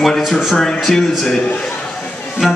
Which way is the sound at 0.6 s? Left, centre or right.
Centre.